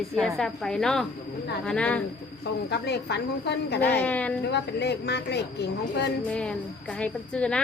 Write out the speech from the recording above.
เสียทรัพย์ไปเนาะ มันอาจจะ นะ เป็นตรงกับเลขฝันของเพิ่นก็ได้ แม่น หรือว่าเป็นเลขมากเลขเก่งของเพิ่น แม่นก็ให้เพิ่นซื้อนะ